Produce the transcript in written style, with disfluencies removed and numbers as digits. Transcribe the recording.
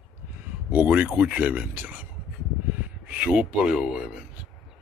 Ovo gori kuća, jebem te labo. Su upali ovo, jebem te.